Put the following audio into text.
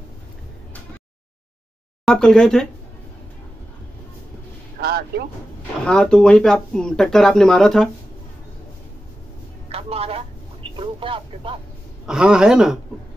आप कल गए थे? हाँ, क्यों? हाँ, तो वहीं पे आप टक्कर आपने मारा था। कब मारा? कुछ प्रूफ है आपके पास? हाँ है ना।